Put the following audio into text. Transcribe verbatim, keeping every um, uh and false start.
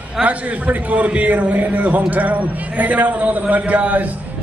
Actually, it was pretty cool to be in Orlando, hometown, hanging out with all the mud guys.